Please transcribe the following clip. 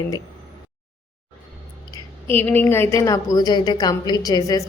Evening అయితే నా పూజ అయితే కంప్లీట్ చేసేసి.